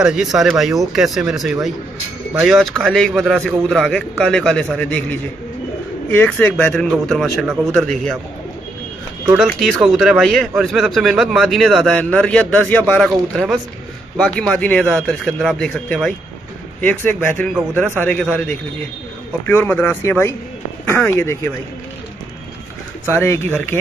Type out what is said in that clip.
जी सारे भाइयों, कैसे मेरे सभी भाई। भाइयों आज काले एक मद्रासी कबूतर आ गए, काले काले सारे देख लीजिए, एक से एक बेहतरीन कबूतर माशाल्लाह। कबूतर देखिए आप, टोटल 30 कबूतर है भाई ये। और इसमें सबसे मेन बात मादीने ज़्यादा है, नर या 10 या 12 कबूतर हैं बस, बाकी मादीने हैं ज़्यादातर इसके अंदर। आप देख सकते हैं भाई, एक से एक बेहतरीन कबूतर है सारे के सारे, देख लीजिए। और प्योर मद्रासी है भाई। ये देखिए भाई, सारे एक ही घर के हैं।